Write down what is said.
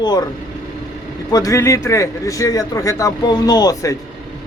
І по 2 літри рішив я трохи там повносить.